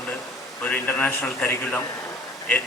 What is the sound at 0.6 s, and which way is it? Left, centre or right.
A man's voice, left.